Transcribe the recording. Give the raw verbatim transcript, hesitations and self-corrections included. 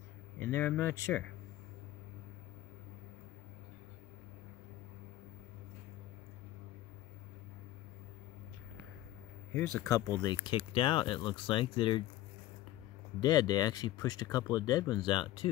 In there, I'm not sure. Here's a couple they kicked out, it looks like, that are dead. They actually pushed a couple of dead ones out too.